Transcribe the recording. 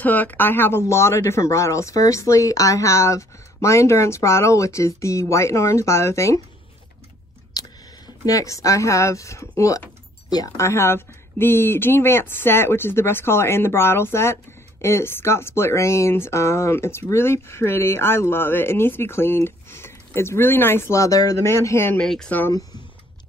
Hook, I have a lot of different bridles. Firstly, I have my endurance bridle, which is the white and orange biothane. Next, I have, well, yeah, I have the Jean Vance set, which is the breast collar and the bridle set. It's got split reins. It's really pretty. I love it. It needs to be cleaned. It's really nice leather. The man hand makes them.